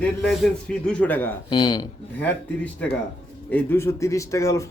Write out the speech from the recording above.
Trade licence ফি 200 টাকা, VAT 30 টাকা। এই 230 টাকা হলো।